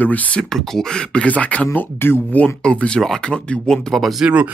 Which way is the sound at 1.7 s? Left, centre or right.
Left.